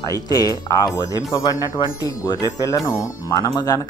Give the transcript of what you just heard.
అయితే ఆ వధింపబడినటువంటి గొర్రె పిల్లను మనము గనక